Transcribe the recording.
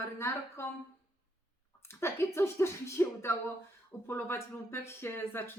Marynarką. Takie coś też mi się udało upolować w lumpeksie za